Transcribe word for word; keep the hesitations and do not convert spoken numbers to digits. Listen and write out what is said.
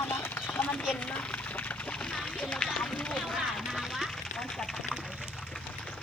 เพราะมันเย็นนะ เย็นเราจะเอาไปรูด มาวะ ตอนจับ